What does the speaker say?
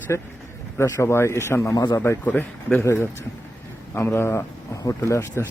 এরা সবাই এশার নামাজ আদায় করে বের হয়ে যাচ্ছেন। আমরা হোটেলে আসতে।